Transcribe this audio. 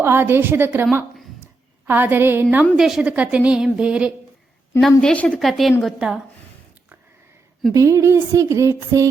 ಆ ದೇಶದ ಕ್ರಮ. ಆದರೆ ನಮ್ಮ ದೇಶದ ಕತೆನೇ ಬೇರೆ. ನಮ್ಮ ದೇಶದ ಕತೆ ಏನು ಗೊತ್ತಾ? ಬೀಡಿ ಸಿಗರೇಟ್.